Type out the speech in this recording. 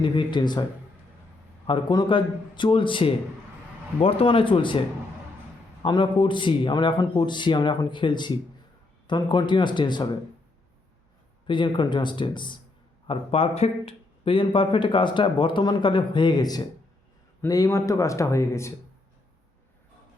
Indefinite tense হয়। আর কোনো কাজ চলছে, বর্তমানে চলছে, আমরা পড়ছি, আমরা এখন পড়ছি, আমরা এখন খেলছি, তখন কন্টিনিউয়াস টেন্স হবে, present continuous tense. আর পারফেক্ট, প্রেজেন্ট পারফেক্ট কাজটা বর্তমানকালে হয়ে গেছে, মানে এইমাত্র কাজটা হয়ে গেছে।